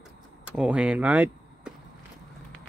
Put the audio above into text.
All handmade.